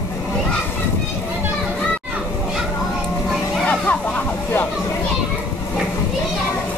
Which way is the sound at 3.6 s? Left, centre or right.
Centre.